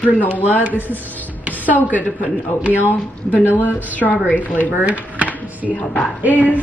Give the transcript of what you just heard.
Granola. This is so good to put in oatmeal. Vanilla strawberry flavor. Let's see how that is.